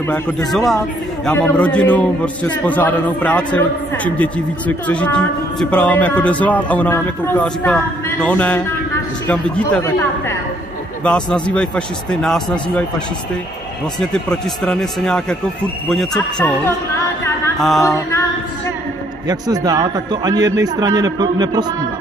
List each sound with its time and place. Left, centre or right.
0.1 s a man's voice: centre
13.9 s a man's voice: centre
17.6 s a man's voice: centre
17.8 s speech: centre
19.2 s a man's voice: centre